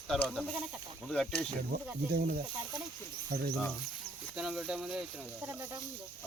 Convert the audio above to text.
తర్వాత ముందుగానే కట్టాలి. ముందు కట్టేసి. ముందు కడితేనే ఇచ్చింది. విత్తనం పెట్టే ముందే ఇచ్చినాం. విత్తనం పెట్టక ముందు.